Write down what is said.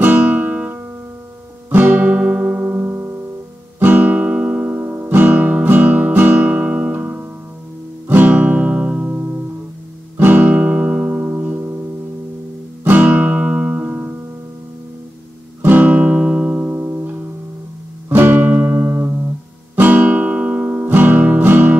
(no speech)